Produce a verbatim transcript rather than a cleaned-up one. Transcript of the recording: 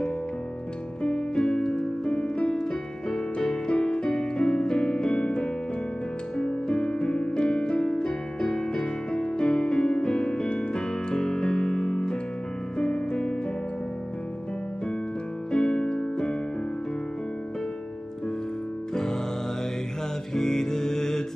I have heeded.